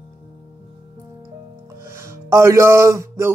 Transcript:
I love the